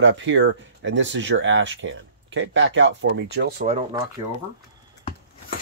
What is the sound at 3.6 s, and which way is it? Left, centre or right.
Speech, right.